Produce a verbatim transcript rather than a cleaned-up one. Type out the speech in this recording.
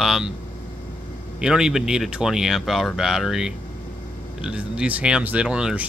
Um, you don't even need a twenty amp hour battery. These hams, they don't understand.